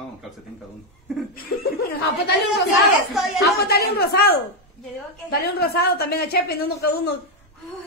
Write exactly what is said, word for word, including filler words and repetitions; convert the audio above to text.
No, un calcetín cada uno. Ah, pues dale un rosado. Ah, pues dale un rosado. Yo digo que dale un rosado también a Chepe, uno cada uno.